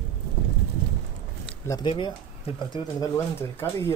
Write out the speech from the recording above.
La previa del partido tendrá lugar entre el Cádiz y